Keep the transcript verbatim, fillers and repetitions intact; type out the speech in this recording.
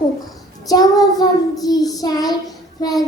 Chciałem Wam dzisiaj.